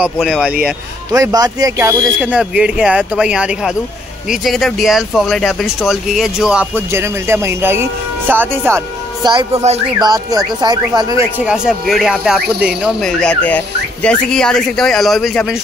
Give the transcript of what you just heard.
होने वाली है। तो भाई बात करें क्या कुछ इसके अंदर अपग्रेड किया है, तो भाई यहाँ दिखा दूँ, नीचे की तरफ DRL fog light यहाँ पे इंस्टॉल की है जो आपको जेन्युइन मिलता है महिंद्रा की। साथ ही साथ साइड प्रोफाइल की बात करें तो साइड प्रोफाइल में भी अच्छे खासे अपग्रेड यहाँ पे आपको देखने को मिल जाते हैं। जैसे कि यहाँ देख सकते हो भाई अलॉय व्हील्स यहाँ पे।